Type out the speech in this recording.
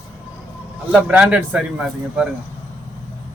நல்ல பிராண்டட் சாரிம்மா இதுங்க பாருங்க.